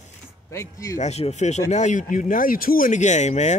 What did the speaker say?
Thank you. That's your official. Now you two in the game, man.